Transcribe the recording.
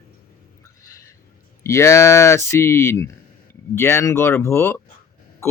Yasin, জ্ঞানগর্ভ।